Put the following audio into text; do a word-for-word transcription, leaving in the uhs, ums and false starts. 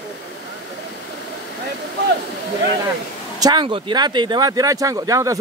Chango, tirate y te va a tirar, chango. Ya no te